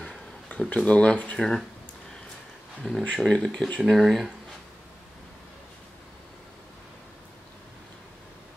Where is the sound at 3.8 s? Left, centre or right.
Centre.